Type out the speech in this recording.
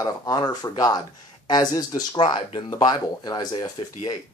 Out of honor for God, as is described in the Bible in Isaiah 58.